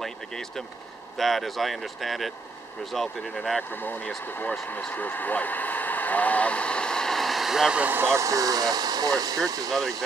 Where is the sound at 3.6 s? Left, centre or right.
Left; by 7.7 s centre.